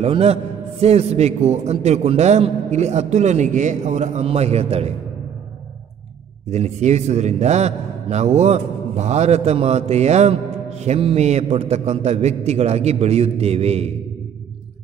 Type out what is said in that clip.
ಬೆಲ್ಲವನ್ನು ಸೇವಿಸಬೇಕು ಅಂತ ತಿಳ್ಕೊಂಡ ಇಲ್ಲಿ ಅತುಲನಿಗೆ ಅವರ ಅಮ್ಮ ಹೇಳ್ತಾಳೆ. ಇದನ್ನು ಸೇವಿಸುವುದರಿಂದ ನಾವು ಭಾರತ ಮಾತೆಯ ಹೆಮ್ಮೆಯ ಪಡ್ತಕ್ಕಂಥ ವ್ಯಕ್ತಿಗಳಾಗಿ ಬೆಳೆಯುತ್ತೇವೆ.